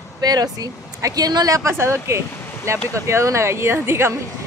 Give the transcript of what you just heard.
Pero sí, ¿a quién no le ha pasado que le ha picoteado una gallina? Dígame.